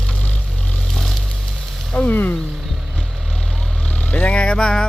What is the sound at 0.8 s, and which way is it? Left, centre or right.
Vehicle, centre.